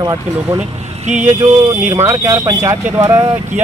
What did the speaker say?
Ward के लोगों ने कि ये जो निर्माण कार्य पंचायत के द्वारा किया।